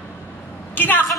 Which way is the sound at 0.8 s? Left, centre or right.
Left.